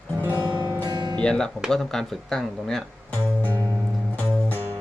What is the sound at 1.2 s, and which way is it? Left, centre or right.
Speech, centre.